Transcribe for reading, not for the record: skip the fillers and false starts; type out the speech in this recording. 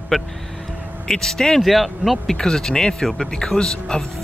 But it stands out not because it's an airfield, but because of